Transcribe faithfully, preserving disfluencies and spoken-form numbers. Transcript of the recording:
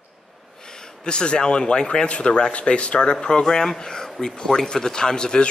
This is Alan Weinkrantz for the Rackspace Startup Program, reporting for the Times of Israel.